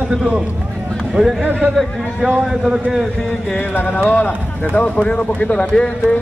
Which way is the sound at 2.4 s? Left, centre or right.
Centre.